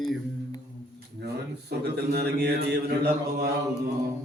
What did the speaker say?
ഞാൻ സ്വർഗത്തിൽ നിന്നിറങ്ങിയ ജീവനുള്ള അപ്പമാകുന്നു.